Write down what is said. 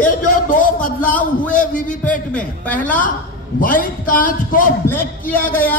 ये जो दो बदलाव हुए वीवीपैट में, पहला व्हाइट कांच को ब्लैक किया गया।